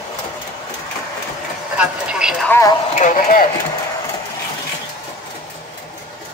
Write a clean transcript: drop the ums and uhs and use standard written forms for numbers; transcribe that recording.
Constitution Hall, straight ahead.